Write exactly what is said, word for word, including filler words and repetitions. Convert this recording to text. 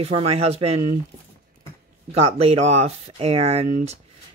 Before my husband got laid off, and